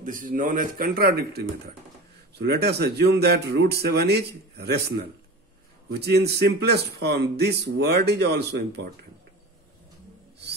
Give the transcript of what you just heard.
This is known as contradictory method. So let us assume that root 7 is rational, which in simplest form, this word is also important.